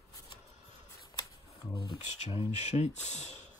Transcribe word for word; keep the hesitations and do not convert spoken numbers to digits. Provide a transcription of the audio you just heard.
Old exchange sheets.